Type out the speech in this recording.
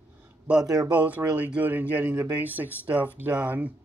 But they're both really good in getting the basic stuff done.